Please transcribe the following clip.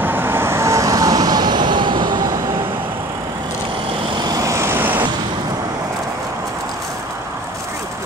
(no speech)